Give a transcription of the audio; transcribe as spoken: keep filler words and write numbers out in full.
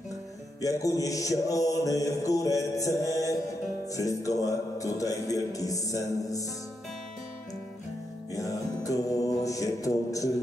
Jak uniesiony w górę cep, wszystko ma tutaj wielki sens. Jak to się toczy.